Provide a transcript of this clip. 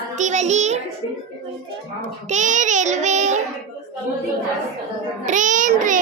ती वाली ते रेल्वे, ट्रेन.